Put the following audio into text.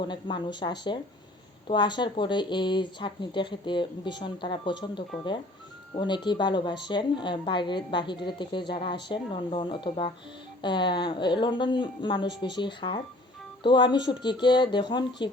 অনেক মানুষ আসে। তো আসার পরে এই চাটনিটা খেতে ভীষণ তারা পছন্দ করে, অনেকেই ভালোবাসেন। বাহিরে থেকে যারা আসেন, লন্ডন অথবা লন্ডন মানুষ বেশি খায়। তো আমি শুটকিকে দেখুন কি।